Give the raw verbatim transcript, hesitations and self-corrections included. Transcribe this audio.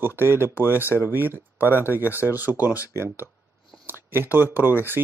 Que a usted le puede servir para enriquecer su conocimiento. Esto es progresivo.